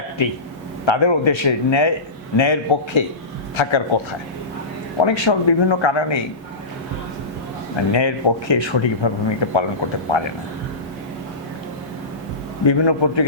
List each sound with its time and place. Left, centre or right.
0.9 s a man's voice: left
5.0 s a man's voice: left
7.9 s a man's voice: left
12.6 s a man's voice: left